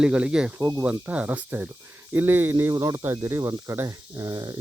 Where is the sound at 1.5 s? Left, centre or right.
Right.